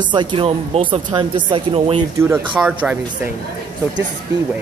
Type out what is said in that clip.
Just like, you know, most of the time, just like, you know, when you do the car driving thing. So this is Biwei.